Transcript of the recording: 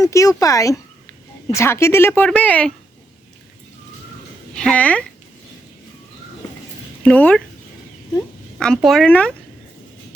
কি উপায়? ঝাঁকি দিলে পড়বে? হ্যাঁ নূর, আম পড়ে না?